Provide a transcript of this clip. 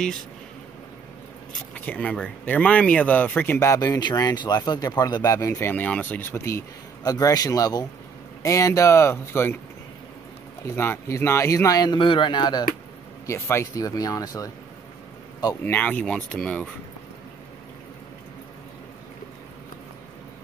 I can't remember. They remind me of a freaking baboon tarantula. I feel like they're part of the baboon family, honestly, just with the aggression level. And let's go ahead. He's not in the mood right now to get feisty with me, honestly. Oh, now he wants to move.